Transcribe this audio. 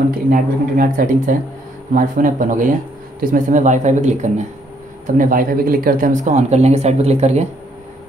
Network internet settings है हमारे phone open हो गई है। तो इसमें से हमें वाईफाई पे क्लिक करना है। तो हमने वाईफाई पे क्लिक करते हैं, हम इसको ऑन कर लेंगे साइड पे क्लिक करके।